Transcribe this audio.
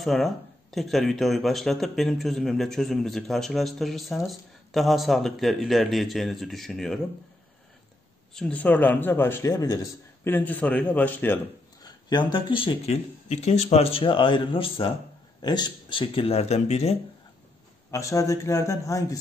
Sonra tekrar videoyu başlatıp benim çözümümle çözümünüzü karşılaştırırsanız daha sağlıklı ilerleyeceğinizi düşünüyorum. Şimdi sorularımıza başlayabiliriz. Birinci soruyla başlayalım. Yandaki şekil iki eş parçaya ayrılırsa eş şekillerden biri aşağıdakilerden hangisi?